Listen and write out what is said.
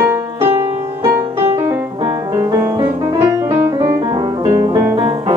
(no speech)